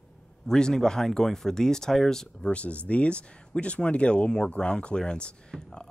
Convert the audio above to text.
Reasoning behind going for these tires versus these, we just wanted to get a little more ground clearance.